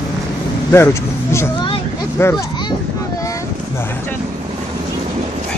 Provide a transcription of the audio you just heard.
Дай ручку, Миша. Дай ручку. Да.